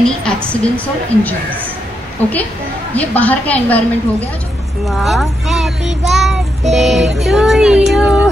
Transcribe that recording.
Any accidents और injuries. Okay, ये बाहर का एनवायरनमेंट हो गया जो। Happy birthday to you.